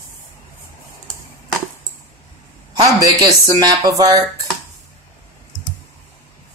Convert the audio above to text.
How big is the map of Ark?